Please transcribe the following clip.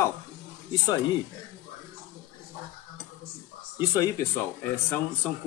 Isso aí, pessoal, são